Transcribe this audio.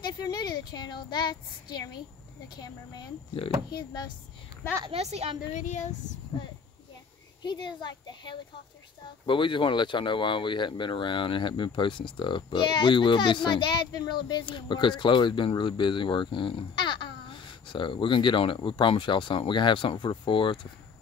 If you're new to the channel, that's Jeremy, the cameraman. Yeah. He's mostly on the videos, but yeah, he does like the helicopter stuff. But we just want to let y'all know why we hadn't been around and hadn't been posting stuff. But yeah, we will be soon. My dad's been really busy and because Chloe's been really busy working. So we're gonna get on it. We promise y'all something. We're gonna have something for the 4th.